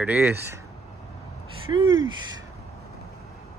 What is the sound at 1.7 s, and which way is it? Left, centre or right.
Speech, centre.